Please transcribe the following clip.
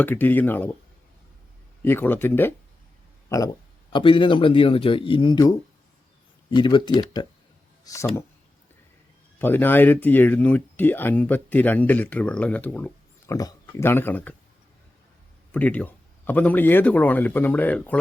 കിട്ടിയിരിക്കുന്ന അളവ്, ഈ കുളത്തിന്റെ അളവ്. അപ്പോൾ ഇതിനെ നമ്മൾ എന്ത് ചെയ്യണമെന്ന് വെച്ചാൽ ഇൻറ്റു 28 സമം 10,752 ലിറ്റർ വെള്ളം ഇതിനകത്ത് കൊള്ളും. കണ്ടോ, ഇതാണ് കണക്ക്. പിടികിട്ടിയോ? അപ്പം നമ്മൾ ഏത് കുളമാണെങ്കിലും ഇപ്പം നമ്മുടെ കുളം.